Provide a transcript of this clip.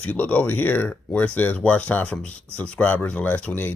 If you look over here where it says watch time from subscribers in the last 28